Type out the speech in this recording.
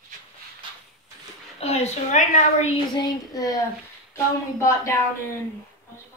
Okay, so right now we're using the gum we bought down in,